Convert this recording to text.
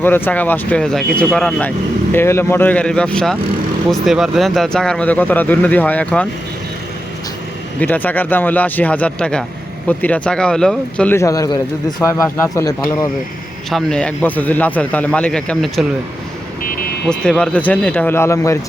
পরে চাকা বাস্ট হয়ে যায়, কিছু করার নাই। এই হলো মোটর গাড়ির ব্যবসা, বুঝতে পারতেছেন তাহলে চাকার মধ্যে কতটা দুর্নীতি হয়। এখন দুইটা চাকার দাম হলো 80,000 টাকা, প্রতিটা চাকা হলো 40,000 করে। যদি 6 মাস না চলে ভালোভাবে, সামনে এক বছর যদি না চলে তাহলে মালিকরা কেমনে চলবে, বুঝতে পারতেছেন। এটা হলো আলম গাড়ি।